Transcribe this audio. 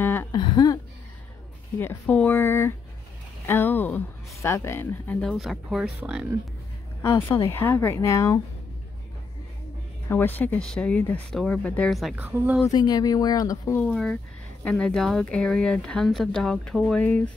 You get 4, oh, 7, and those are porcelain. Oh, that's all they have right now. I wish I could show you the store, but there's like clothing everywhere on the floor and the dog area, tons of dog toys.